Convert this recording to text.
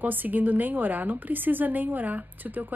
Conseguindo nem orar, não precisa nem orar. Se o teu